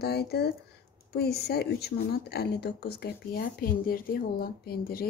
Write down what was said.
Idi. Bu isə 3 manat 59 qəpiyə pendirdir, Holland pendiri.